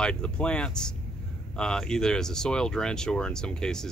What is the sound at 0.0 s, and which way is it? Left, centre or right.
Speech, centre.